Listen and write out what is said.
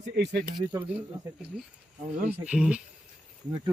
এই সাইডে দিয়ে চলো দিন, এই সাইডে দিয়ে, এই সাইডে দিয়ে।